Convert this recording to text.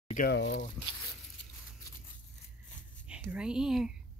Go. Right here.